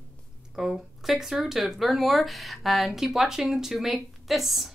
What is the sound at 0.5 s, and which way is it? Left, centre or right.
Speech, centre.